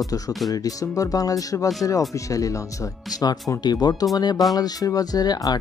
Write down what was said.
গত 17 ডিসেম্বর বাংলাদেশের বাজারে অফিসিয়ালি লঞ্চ হয়। স্মার্টফোনটি বর্তমানে বাংলাদেশের বাজারে 8